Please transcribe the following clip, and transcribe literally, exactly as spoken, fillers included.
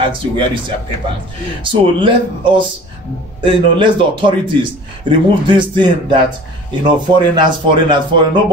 Ask you where is your papers. So let us, you know, let the authorities remove this thing that, you know, foreigners, foreigners, foreigners. Nobody.